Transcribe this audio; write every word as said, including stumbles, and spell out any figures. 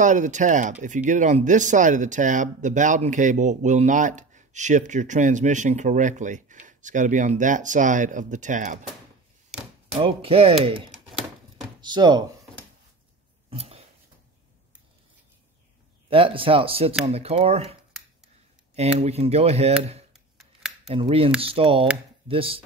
Side of the tab. If you get it on this side of the tab, the Bowden cable will not shift your transmission correctly. It's got to be on that side of the tab. Okay, so that is how it sits on the car, and we can go ahead and reinstall this.